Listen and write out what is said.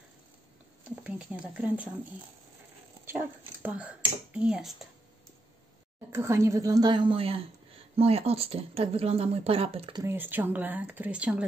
Tak pięknie zakręcam i ciach, pach i jest. Tak, kochani, wyglądają moje octy. Tak wygląda mój parapet, który jest ciągle.